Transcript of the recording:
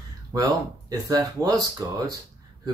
Well, if that was God who